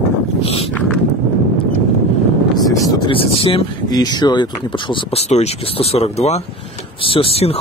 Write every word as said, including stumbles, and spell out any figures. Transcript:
Здесь сто тридцать семь. И еще я тут не прошелся по стоечке, сто сорок два. Все.